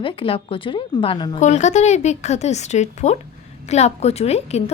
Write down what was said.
Club kachori বানানো। কলকাতার এই বিখ্যাত street food club kachori কিন্তু।